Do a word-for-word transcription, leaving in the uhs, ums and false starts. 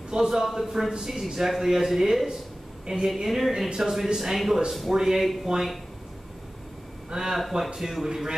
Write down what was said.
Close off the parentheses exactly as it is, and hit enter, and it tells me this angle is forty-eight point, uh, point two when you round.